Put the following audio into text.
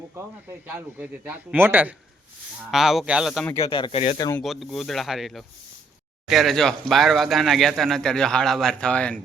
હું કહું ને તો ચાલુ કરી દે ત્યાં તું. મોટર. હા, ઓકે, હાલો, તમે કયો ત્યારે કરીએ. અત્યારે હું ગોદડા હારી લઉં. અત્યારે જો 12 વાગ્યાના ગયા હતા ને અત્યારે જો 12:30 થવાય ને.